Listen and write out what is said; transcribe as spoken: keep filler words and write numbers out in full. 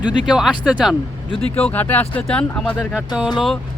যদি কেউ আসতে চান, যদি কেউ ঘাটে আসতে চান, আমাদের ঘাটটা হলো।